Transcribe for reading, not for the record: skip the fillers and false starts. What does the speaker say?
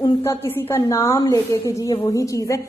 उनका किसी का नाम लेके कि जी ये वही चीज़ है।